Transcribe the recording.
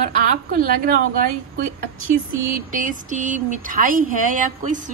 और आपको लग रहा होगा ये कोई अच्छी सी टेस्टी मिठाई है या कोई।